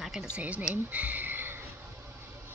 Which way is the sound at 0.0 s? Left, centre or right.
Centre.